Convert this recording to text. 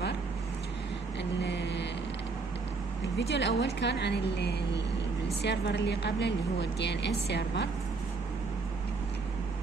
الفيديو الأول كان عن ال server اللي قبله اللي هو ال DNS server.